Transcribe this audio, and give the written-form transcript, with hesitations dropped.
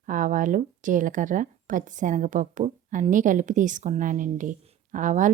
ఆవాలు, జీలకర్ర, పచ్చిశనగపప్పు అన్నీ కలిపి తీసుకున్నానండి. ఆవాలు.